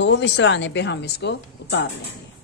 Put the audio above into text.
2 whistle आने पे हम इसको उतार लेंगे।